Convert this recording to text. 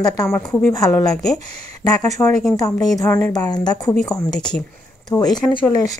আমার খুবই ভালো লাগে। ঢাকা শহরে কিন্তু আমরা এই ধরনের বারান্দা খুবই কম দেখি। তো এখানে চলে।